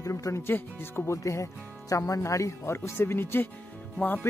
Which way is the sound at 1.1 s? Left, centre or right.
Left.